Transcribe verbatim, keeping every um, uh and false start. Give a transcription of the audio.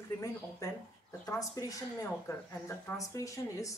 Remain open, the transpiration may occur, and the transpiration is